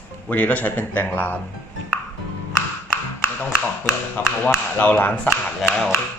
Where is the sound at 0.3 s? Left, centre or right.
Centre.